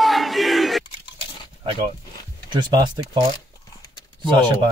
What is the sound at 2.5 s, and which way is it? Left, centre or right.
Speech, centre.